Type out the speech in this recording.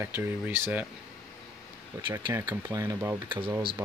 Factory reset, which I can't complain about because I was about